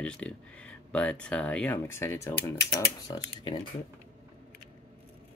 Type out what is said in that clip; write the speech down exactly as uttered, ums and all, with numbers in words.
I just do. But uh, yeah, I'm excited to open this up, so let's just get into it.